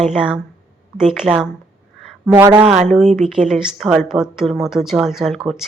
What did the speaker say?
এলাম, দেখলাম মরা আলোয় বিকেলের স্থলপদ্মর মতো জ্বলজ্বল করছে।